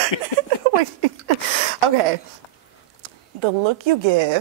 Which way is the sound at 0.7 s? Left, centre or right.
Right.